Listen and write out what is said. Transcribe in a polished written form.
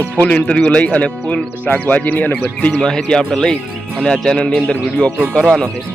ફૂલ interview લઈ અને ફૂલ શાકભાજીની અને બધી જ માહિતી આપણે લઈ અને આ ચેનલની અંદર વિડીયો અપલોડ કરવાનો છે.